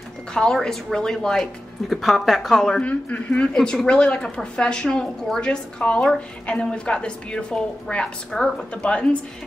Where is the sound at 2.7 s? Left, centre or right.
Centre.